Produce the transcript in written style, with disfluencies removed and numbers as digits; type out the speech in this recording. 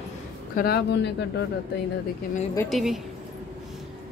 ख़राब होने का डर रहता है। इधर देखिए मेरी बेटी भी।